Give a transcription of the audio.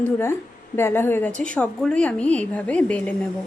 বন্ধুরা, বেলা হয়ে গেছে, সবগুলোই আমি এইভাবে বেলে নেব।